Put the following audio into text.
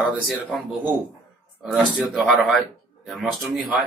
সারা দেশে এরকম বহু রাষ্ট্রীয় ত্যোহার হয়, জন্মাষ্টমী হয়।